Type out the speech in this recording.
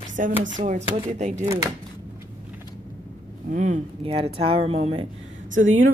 Seven of Swords. What did they do? You had a tower moment. So the universe.